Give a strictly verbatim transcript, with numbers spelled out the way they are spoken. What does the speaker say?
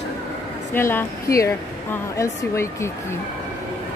Yala, here, uh, L C Waikiki.